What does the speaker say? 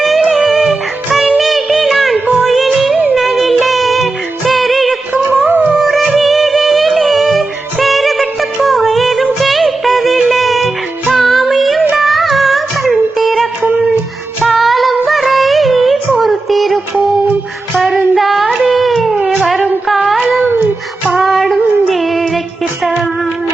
கை நீட்டி நான் போய் நின்னதில்லை. தெருக்கும் ஊர வீதியிலே தெருகட்டு போக ஏதும் கேட்டதில்லை. சாமியும் தான் கண் திறக்கும் காலம் வரை பொறுத்திருப்போம். வருந்தாதே வரும் காலம் பாடும் ஏழைக்குத்தான்.